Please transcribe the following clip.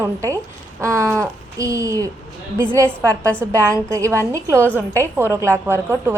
ఉంటాయి. ఈ business purpose, bank ఇవన్నీ క్లోజ్ ఉంటాయి 4 o'clock వరకు, 12.